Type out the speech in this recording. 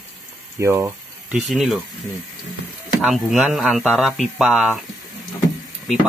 Yo, di sini loh, nih. Sambungan antara pipa.